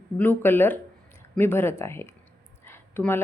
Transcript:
Blue colour मी भरत आहे. तुम्हाला.